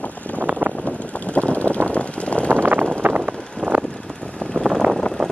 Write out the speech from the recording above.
(no speech)